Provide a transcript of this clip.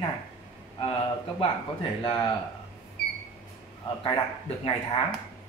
Này, các bạn có thể là cài đặt được ngày tháng.